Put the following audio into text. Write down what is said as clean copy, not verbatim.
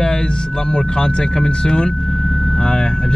Guys, a lot more content coming soon. I've